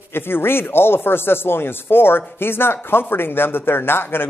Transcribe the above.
If you read all of 1 Thessalonians 4, he's not comforting them that they're not going to